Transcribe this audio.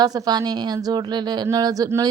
असं पाणी जोडलेले नळी.